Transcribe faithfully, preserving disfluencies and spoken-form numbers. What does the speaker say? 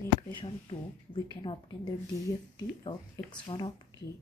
Equation two, we can obtain the D F T of x one of k.